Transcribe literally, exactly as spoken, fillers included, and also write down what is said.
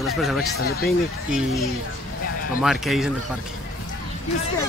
Unas personas que están de picnic y vamos a ver qué dicen del parque.